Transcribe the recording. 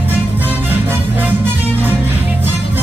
(no speech)